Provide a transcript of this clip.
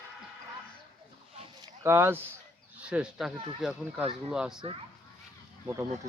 কাজ শেষ, টাকি টুকি এখন কাজগুলো আছে মোটামুটি।